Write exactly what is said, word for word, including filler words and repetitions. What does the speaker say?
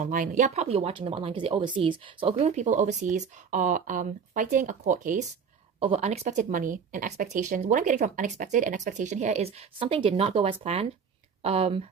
Online. Yeah, probably you're watching them online because they're overseas. So a group of people overseas are um, fighting a court case over unexpected money and expectations. What I'm getting from unexpected and expectation here is something did not go as planned. Um,